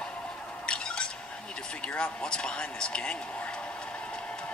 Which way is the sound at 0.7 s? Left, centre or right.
Centre.